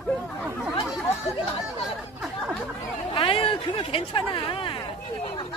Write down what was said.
아유, 그거 괜찮아.